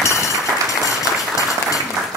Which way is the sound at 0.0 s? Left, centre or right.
Left.